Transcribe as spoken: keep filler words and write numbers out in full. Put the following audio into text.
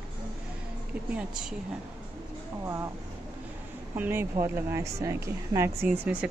कितनी अच्छी है। वाह, हमने बहुत लगाए इस तरह के मैगजीन्स में से।